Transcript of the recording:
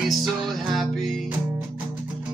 So happy.